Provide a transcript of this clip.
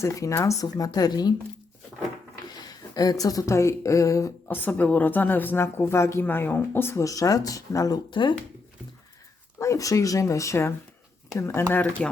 Finansów, materii. Co tutaj osoby urodzone w znaku wagi mają usłyszeć na luty. No i przyjrzymy się tym energiom.